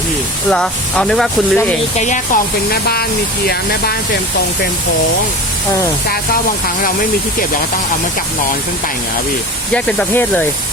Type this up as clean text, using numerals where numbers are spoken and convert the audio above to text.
พี่ เหรอเอานึกว่าคุณรื้อเอง จะแยกกองเป็นแม่บ้านมีเกียร์แม่บ้านเฟรมตรงเฟรมโค้ง เออ แต่ก็บางครั้งเราไม่มีที่เก็บเราก็ต้องเอามาจับนอนขึ้นไปไงครับพี่ แยกเป็นประเภทเลย